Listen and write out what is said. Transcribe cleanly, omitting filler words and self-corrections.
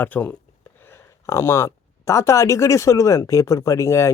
ஆமாம், தாத்தா அடிக்கடி சொல்லுவேன், பேப்பர் படிங்க.